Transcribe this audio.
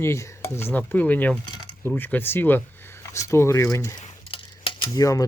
З напиленням, ручка ціла, 100 гривень. Діаметр.